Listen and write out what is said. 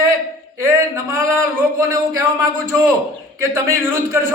એ નમાલા લોકોને હું કહેવા માંગુ છું કે તમે વિરોધ કરશો.